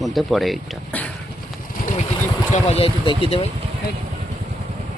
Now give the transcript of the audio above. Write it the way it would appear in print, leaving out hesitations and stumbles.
মধ্যে পড়ে এইটা। কি কি ফুচকা পাওয়া যায় একটু দেখিয়ে দে ভাই।